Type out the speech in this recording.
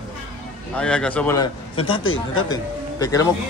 Ay, alcanzó por la... Sentate, sentate. Te queremos.